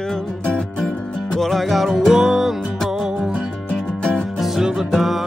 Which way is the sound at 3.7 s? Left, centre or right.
Left.